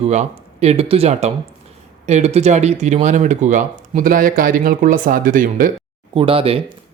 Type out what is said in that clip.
എടുത്തുചാട്ടം, എടുത്തുചാടി തീരുമാനമെടുക്കുക മുതലായ കാര്യങ്ങൾക്കുള്ള സാധ്യതയുണ്ട്. കൂടാതെ.